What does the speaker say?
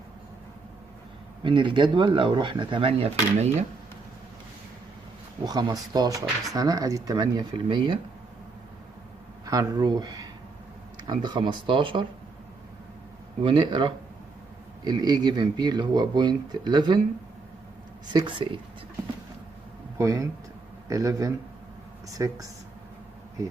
من الجدول لو رحنا 8% و15 سنة، ادي 8%، هنروح عند 15 ونقرا ال A given P اللي هو 0.1168، 0.1168.